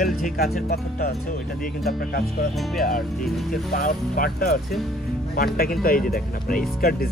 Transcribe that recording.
যে কাচের পাথরটা আছে ওইটা দিয়ে কিন্তু আপনার কাজ করা থাকবে। আর যে নিচের পাড়টা আছে, পাড়টা কিন্তু এই যে দেখেন আপনার স্কার্ট।